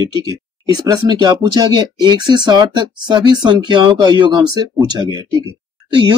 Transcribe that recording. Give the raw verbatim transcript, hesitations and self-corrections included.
ठीक है। इस प्रश्न में क्या पूछा गया, एक से साठ तक सभी संख्याओं का योग हमसे पूछा गया, ठीक है। तो योग।